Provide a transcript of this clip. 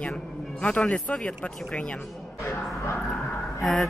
Not only Soviet, but Ukrainian.